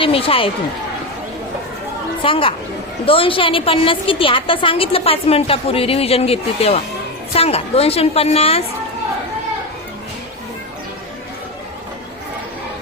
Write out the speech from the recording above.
मी शाळेतून. सांगा, 200 आणि 50 किती? आता सांगितलं 5 मिनिटापूर्वी, रिव्हिजन घेतली तेव्हा. सांगा, 200 आणि 50.